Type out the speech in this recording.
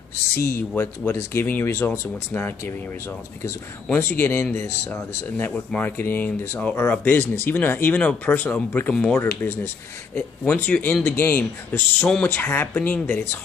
See what is giving you results and what's not giving you results. Because once you get in this network marketing, this or a business, even a personal brick and mortar business, once you're in the game, there's so much happening that it's